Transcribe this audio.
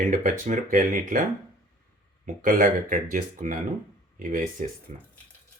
2 పచ్చిమిరపకాయలని ఇట్లా ముక్కల్లాగా కట్ చేసుకున్నాను, ఇవి వేసేస్తున్నాను.